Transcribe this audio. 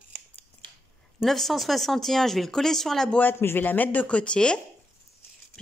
961, je vais le coller sur la boîte, mais je vais la mettre de côté.